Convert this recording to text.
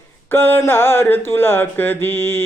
कळणार तुला कधी.